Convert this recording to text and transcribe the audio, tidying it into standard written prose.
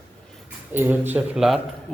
এই হচ্ছে ফ্ল্যাট।